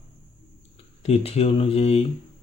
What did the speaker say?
তিথি অনুযায়ী।